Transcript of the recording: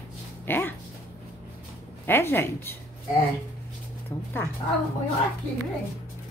É? É, gente? É. Então tá. Ah, vou aqui, vem.